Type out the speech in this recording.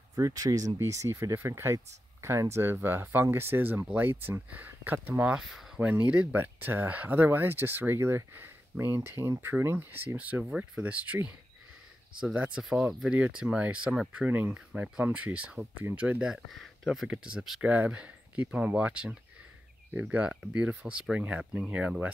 fruit trees in BC for different kinds of funguses and blights and cut them off when needed, but otherwise just regular maintained pruning seems to have worked for this tree. So that's a follow-up video to my summer pruning my plum trees. Hope you enjoyed that. Don't forget to subscribe. Keep on watching. We've got a beautiful spring happening here on the West.